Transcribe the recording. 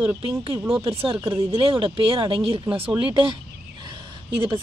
ஒரு பிங்க் இவ்வளோ பெருசாக இருக்கிறது. இதுலேயே இதோட பேர் அடங்கியிருக்கு, நான் சொல்லிட்டேன். இது இப்போ.